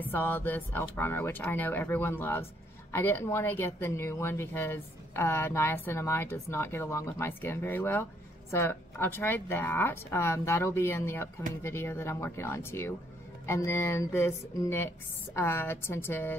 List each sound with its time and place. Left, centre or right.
0.0 s speech: centre